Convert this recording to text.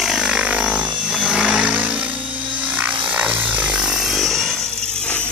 (no speech)